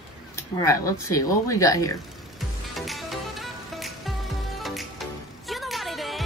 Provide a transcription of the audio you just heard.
Alright, let's see what we got here.